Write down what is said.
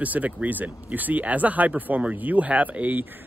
Specific reason. You see, as a high performer, you have a